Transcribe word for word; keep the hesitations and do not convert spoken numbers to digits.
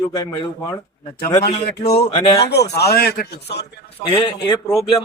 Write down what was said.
કઈ મળ્યું પણ જમવાનું એટલું અને ભાવે કેટલું? એ એ પ્રોબ્લેમ.